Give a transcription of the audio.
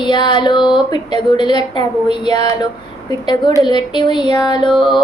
ఉయ్యాలో, పిట్టగూడులు కట్టాము ఉయ్యాలో, పిట్టగూడులు కట్టి ఉయ్యాలో.